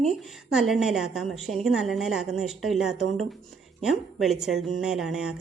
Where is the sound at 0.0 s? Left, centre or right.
Centre.